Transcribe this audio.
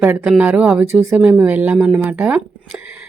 పెడుతున్నారు. అవి చూసే మేము వెళ్ళామన్నమాట.